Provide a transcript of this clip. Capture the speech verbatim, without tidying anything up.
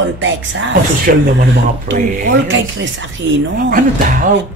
Texas. Ang sosyal naman ng mga friends. Tungkol kay Kris Aquino. Ano daw?